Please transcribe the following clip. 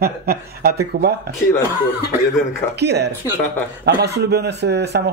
A ty, Kuba? Killer, kurwa, jedynka. Killer. A masz ulubiony samochód?